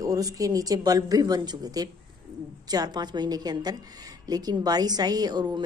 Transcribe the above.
और उसके नीचे बल्ब भी बन चुके थे 4-5 महीने के अंदर, लेकिन बारिश आई और वो।